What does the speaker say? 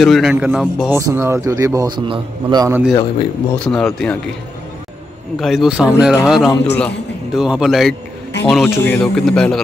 जरूर अटेंड करना, बहुत सुंदर आरती होती है, बहुत सुंदर, मतलब आनंद ही आ गई भाई, बहुत सुंदर आरती है यहाँ की। गाइस वो सामने रहा राम झूला, देखो वहाँ पर लाइट ऑन हो चुकी है, तो कितना प्यारा लग रहा है।